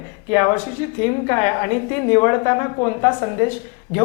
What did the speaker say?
की यावर्षीची थीम काय आणि ती निवडताना कोणता संदेश घेऊन.